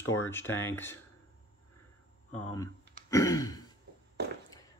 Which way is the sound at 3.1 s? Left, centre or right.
Centre.